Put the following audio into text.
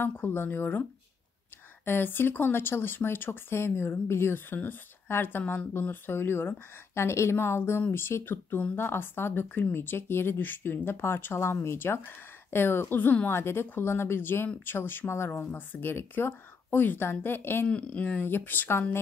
Kullanıyorum. Silikonla çalışmayı çok sevmiyorum biliyorsunuz. Her zaman bunu söylüyorum. Yani elime aldığım bir şey tuttuğumda asla dökülmeyecek. Yere düştüğünde parçalanmayacak. Uzun vadede kullanabileceğim çalışmalar olması gerekiyor. O yüzden de en yapışkan.